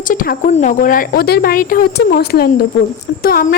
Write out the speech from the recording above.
হচ্ছে ঠাকুরনগর আর ওদের বাড়িটা হচ্ছে মসলন্দপুর। তো আমরা